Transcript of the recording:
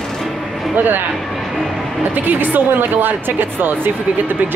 Look at that. I think you can still win like a lot of tickets though. Let's see if we could get the big